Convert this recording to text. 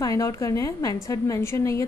Find out करने हैं, method mention नहीं है।